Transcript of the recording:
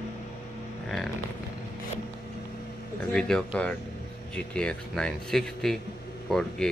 And the video card GTX 960, 4 gig.